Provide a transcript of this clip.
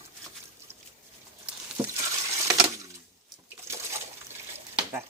Tara.